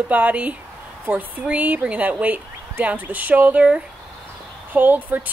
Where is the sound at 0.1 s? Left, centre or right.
Centre.